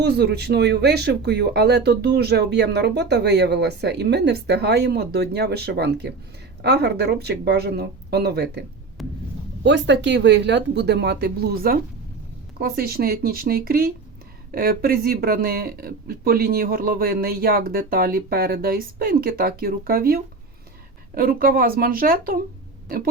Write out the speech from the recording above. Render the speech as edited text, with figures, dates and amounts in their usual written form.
Ручною вишивкою, але то дуже об'ємна робота виявилася, і ми не встигаємо до дня вишиванки. А гардеробчик бажано оновити. Ось такий вигляд буде мати блуза. Класичний етнічний крій, призібраний по лінії горловини як деталі переда і спинки, так і рукавів. Рукава з манжетом.